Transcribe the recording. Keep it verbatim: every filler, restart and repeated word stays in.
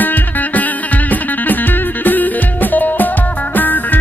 (no speech)